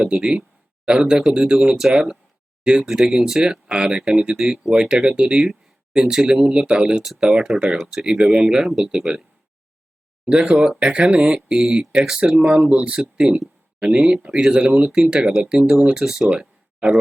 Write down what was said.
ধরি, তাহলে দেখো 2 দুগুণে 4, যে দুইটা কিনছে, আর এখানে যদি ওয়াই টাকা ধরি পেন্সিলের মূল্য, তাহলে হচ্ছে তাও 18 টাকা হচ্ছে। এইভাবে আমরা বলতে পারি। দেখো এখানে এই এক্স এর মান বলছে 3, মানে ইরেজারের মূল্য 3 টাকা, তার 3 দুগুণ হচ্ছে 6, আর।